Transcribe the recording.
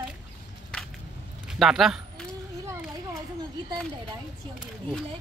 Đặt á? Ừ, ý là lấy rồi xong rồi ghi tên để đấy, chiều thì đi lấy.